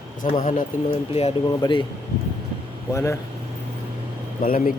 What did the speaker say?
Kasamahan natin mga empleyado, mga buddy. Wala na. Malamig.